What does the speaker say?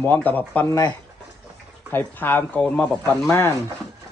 មតែប៉ុណ្ណេះហើយផើមកូនមកប៉ុណ្ណាន។